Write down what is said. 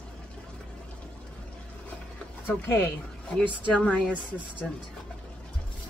It's okay. You're still my assistant.